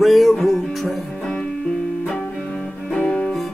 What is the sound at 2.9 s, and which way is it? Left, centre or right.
Music, centre.